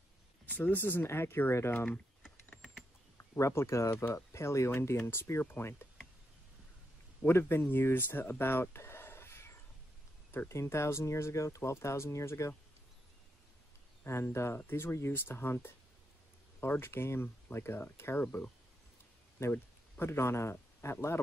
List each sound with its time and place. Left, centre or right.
0.5 s speech: left
3.2 s speech: left
7.2 s speech: left
10.5 s speech: left
14.0 s speech: left
18.2 s speech: left
19.5 s speech: left